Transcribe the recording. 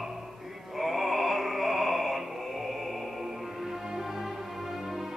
Дорогой.